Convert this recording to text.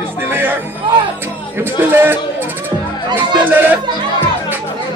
Still here? Him still there? Him still there?